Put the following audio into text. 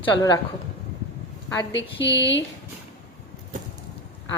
চলো রাখো। আর দেখি।